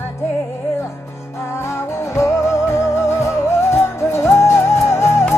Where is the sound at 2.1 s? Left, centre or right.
Left.